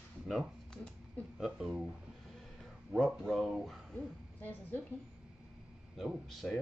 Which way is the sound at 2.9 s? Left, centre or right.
Centre.